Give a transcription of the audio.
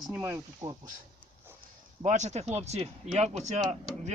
Знімаю тут корпус. Бачите, хлопці, як оця.